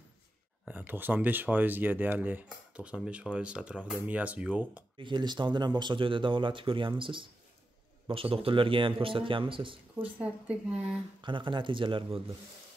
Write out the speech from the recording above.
95%ga deyarli 95% atrofida miyasi yo'q. Kelishdan oldin ham boshqa joyda davolatib ko'rganmisiz? Boshqa doktorlarga ham ko'rsatganmisiz? Ko'rsatdik, ha. Qanaqa natijalar bo'ldi?